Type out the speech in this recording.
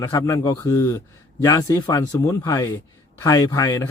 นะครับ นั่นก็คือยาสีฟันสมุนไพรไทยไพรนะ